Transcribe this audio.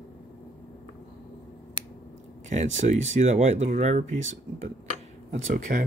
Okay, so you see that white little driver piece, but that's okay.